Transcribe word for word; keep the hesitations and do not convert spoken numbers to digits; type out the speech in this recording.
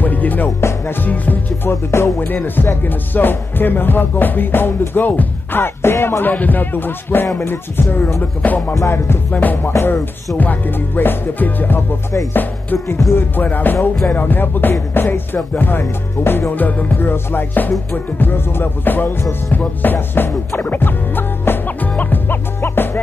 What do you know? Now she's reaching for the door, and in a second or so, him and her gon' be on the go. Hot damn, I let another one scram, and it's absurd. I'm looking for my lighter to flame on my herbs so I can erase the picture of her face. Looking good, but I know that I'll never get a taste of the honey. But we don't love them girls like Snoop, but them girls don't love us brothers, us brothers got some loot.